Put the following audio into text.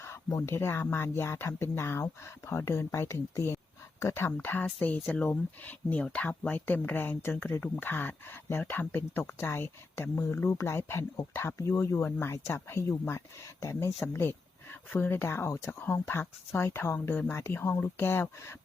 มนทิรามารยาทำเป็นหนาว พอเดินไปถึงเตียง ก็ทำท่าเซจะล้ม เหนี่ยวทับไว้เต็มแรงจนกระดุมขาด แล้วทำเป็นตกใจ แต่มือลูบไล้แผ่นอกทับยั่วยวนหมายจับให้อยู่หมัด แต่ไม่สำเร็จ เฟื่องระดาออกจากห้องพักสร้อยทองเดินมาที่ห้องลูกแก้ว